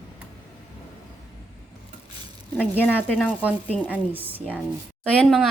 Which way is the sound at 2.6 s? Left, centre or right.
Centre.